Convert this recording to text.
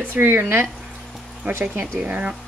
Through your net, which I can't do. I don't.